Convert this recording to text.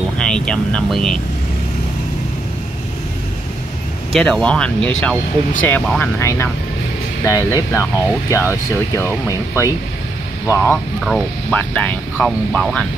250 ngàn. Chế độ bảo hành như sau: khung xe bảo hành 2 năm, đề clip là hỗ trợ sửa chữa miễn phí, vỏ ruột bạc đạn không bảo hành.